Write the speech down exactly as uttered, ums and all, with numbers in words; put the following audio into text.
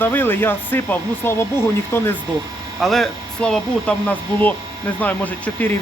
Давили, я сипав, ну, слава Богу, ніхто не здох. Але, слава Богу, там у нас було, не знаю, може, чотири.